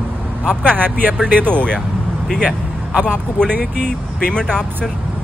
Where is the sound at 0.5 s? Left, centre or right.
Centre.